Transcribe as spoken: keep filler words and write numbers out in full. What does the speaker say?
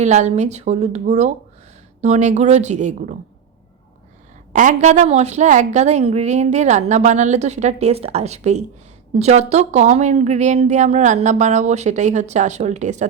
লাল মির্চ, হলুদ গুঁড়ো, ধনে গুঁড়ো, জিরে গুঁড়ো। এক গাদা মশলা, এক গাদা ইনগ্রিডিয়েন্ট দিয়ে রান্না বানালে তো সেটা টেস্ট আসবেই। যত কম ইনগ্রিডিয়েন্ট দিয়ে আমরা রান্না বানাবো, সেটাই হচ্ছে আসল টেস্ট।